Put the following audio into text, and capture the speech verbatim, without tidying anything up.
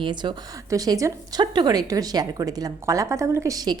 নিয়েছো, তো সেই জন্য ছোট্ট করে একটু শেয়ার করে দিলাম। কলা পাতাগুলোকে সেঁকে।